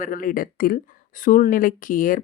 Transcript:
இடத்தில் சூழ்நிலைக்கு ஏற்ப.